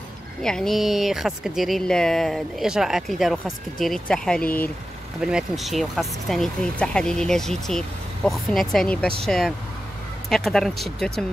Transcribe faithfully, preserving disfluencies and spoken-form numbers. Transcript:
يعني خاصك ديري الإجراءات اللي داروا، خاصك ديري التحاليل قبل ما تمشي، وخاصك ثاني ديري التحاليل الا جيتي، وخفنا ثاني باش يقدر نتشدو تما.